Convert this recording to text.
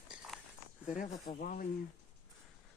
Дерева повалені.